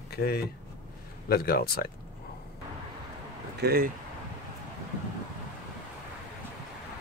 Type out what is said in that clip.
Okay, let's go outside. Okay.